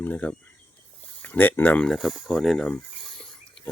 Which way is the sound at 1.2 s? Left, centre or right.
Left.